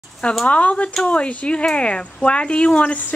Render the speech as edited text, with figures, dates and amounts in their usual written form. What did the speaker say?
Of all the toys you have, why do you want to